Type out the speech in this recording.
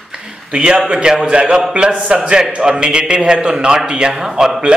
तो ये आपका क्या हो जाएगा, प्लस सब्जेक्ट और नेगेटिव है तो नॉट यहां और प्लस।